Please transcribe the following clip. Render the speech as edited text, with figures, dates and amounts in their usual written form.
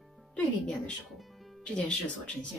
对立面的时候，这件事所呈现。